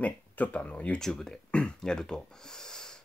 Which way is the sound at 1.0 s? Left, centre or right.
Centre.